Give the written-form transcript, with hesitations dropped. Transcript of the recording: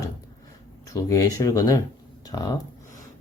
두 개의 실근을 자,